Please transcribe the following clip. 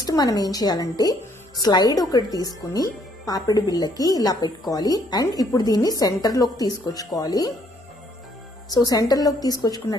Next మనం ఏం చేయాలంటే స్లైడ్ ఒకటి తీసుకుని పాపిడి బిళ్ళకి ఇలా పెట్టుకోవాలి. అండ్ ఇప్పుడు దీన్ని సెంటర్లోకి తీసుకొచ్చుకోవాలి. సో సెంటర్లోకి తీసుకొచ్చుకున్న.